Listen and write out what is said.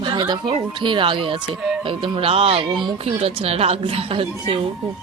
ভাই দেখো উঠেই রাগে আছে, একদম রাগ, ও মুখই উঠাচ্ছে না, রাগ দেখাচ্ছে ও খুব।